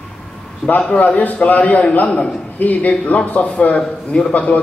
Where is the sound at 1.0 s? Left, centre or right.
Left.